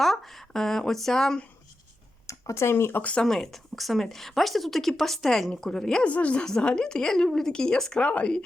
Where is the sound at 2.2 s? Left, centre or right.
Left.